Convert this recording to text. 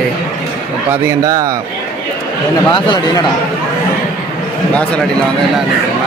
பார்த்தீங்கன்னா என்ன வாசலடி, என்னடா வாசலடியில் வந்து என்ன?